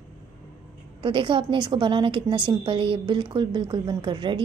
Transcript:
तो देखा आपने इसको बनाना कितना सिंपल है, ये बिल्कुल बिल्कुल बनकर रेडी।